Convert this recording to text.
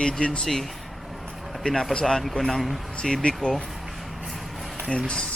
Agency na pinapasaan ko ng CV ko. And